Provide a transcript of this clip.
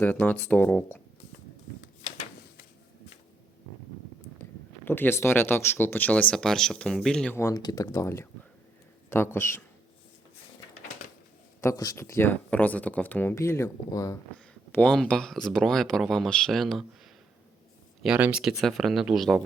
19 року. Тут є історія також, коли почалися перші автомобільні гонки і так далі. Також тут є розвиток автомобілів, бомба, зброя, парова машина. Я римські цифри не дуже добре.